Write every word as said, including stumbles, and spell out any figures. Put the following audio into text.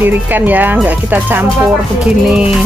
Dirikan ya, nggak kita campur begini.